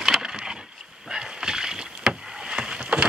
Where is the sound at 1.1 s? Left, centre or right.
Centre.